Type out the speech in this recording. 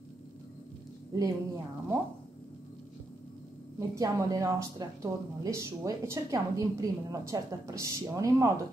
Le uniamo, mettiamo le nostre attorno alle sue e cerchiamo di imprimere una certa pressione in modo